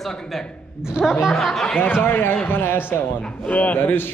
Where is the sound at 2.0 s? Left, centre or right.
Left.